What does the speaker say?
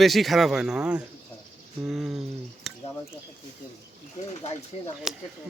বেশি খারাপ হয় না? হুম। জামাই তো কি করে যাইছে না হইছে।